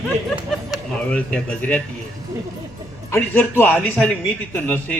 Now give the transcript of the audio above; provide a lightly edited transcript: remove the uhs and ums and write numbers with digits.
मावळत्या गजऱ्यात ये. आणि जर तू आलीस आणि मी तिथं नसेल.